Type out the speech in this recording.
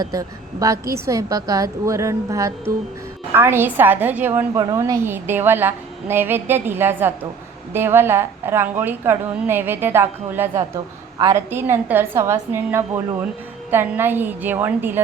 जातं. बाकी स्वयंपाकात वरण, भात, तूप आणि साधं जेवण बनवूनही देवाला नैवेद्य दिला जातो. देवाला रांगोळी काढून नैवेद्य दाखवला जातो. आरतीनंतर सवासणींना बोलवून त्यांनाही जेवण दिलं.